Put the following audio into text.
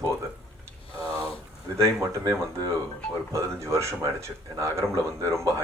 போகுது. விதை மட்டுமே வந்து ஒரு 15 வருஷம் ஆயிடுச்சு. ஏன்னா அகரம்ல வந்து ரொம்ப.